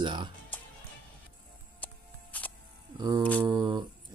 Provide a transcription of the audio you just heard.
啊。